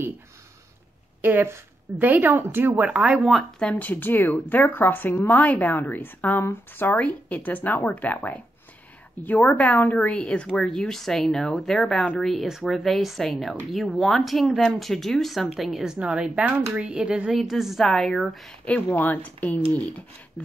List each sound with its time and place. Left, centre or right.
1.2 s a woman's voice: right
3.5 s a woman's voice: centre
18.9 s a woman's voice: centre